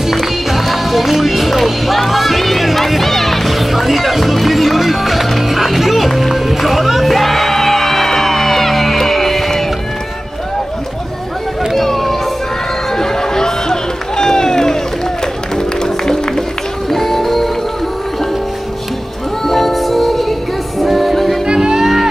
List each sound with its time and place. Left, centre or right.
0.5 s music: centre
11.7 s a sound: centre
12.9 s music: centre
16.9 s music: centre
19.4 s music: centre